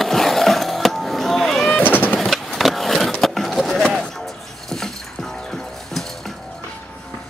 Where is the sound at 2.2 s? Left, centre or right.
Centre.